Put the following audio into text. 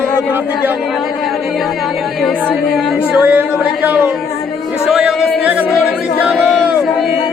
പ്രാർത്ഥിക്കാം. ഈശോയെ ഒന്ന് വിളിക്കാവോ? ഈശോയെ ഒന്ന് സ്നേഹത്തോടെ വിളിക്കാവോ?